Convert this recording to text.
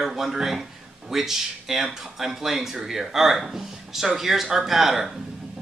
Wondering which amp I'm playing through here. All right, so here's our pattern.